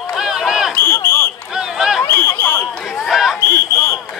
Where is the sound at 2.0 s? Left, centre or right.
Left.